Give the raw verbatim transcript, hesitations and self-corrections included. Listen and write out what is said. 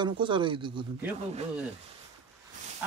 놓고 살아야 되거든. 그리고 그.